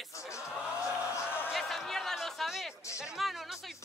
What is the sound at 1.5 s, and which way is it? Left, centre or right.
Music, centre.